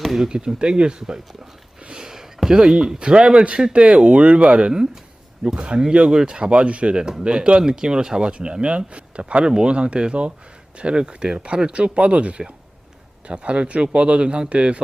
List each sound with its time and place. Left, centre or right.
0.2 s speech: centre
1.8 s a sound: right
3.0 s speech: right
5.4 s speech: centre
6.1 s a man's voice: centre